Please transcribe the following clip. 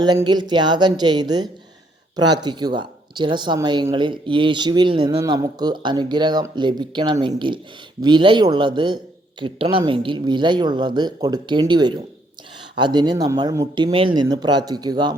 അല്ലെങ്കിൽ ത്യാഗം ചെയ്ത് പ്രാർത്ഥിക്കുക. ചില സമയങ്ങളിൽ യേശുവിൽ നിന്ന് നമുക്ക് അനുഗ്രഹം ലഭിക്കണമെങ്കിൽ, വിലയുള്ളത് കിട്ടണമെങ്കിൽ വിലയുള്ളത് കൊടുക്കേണ്ടി വരും. അതിന് നമ്മൾ മുട്ടിമേൽ നിന്ന് പ്രാർത്ഥിക്കുക.